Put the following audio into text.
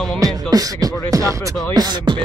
Momento, dice que progresás, pero todavía no le empezás.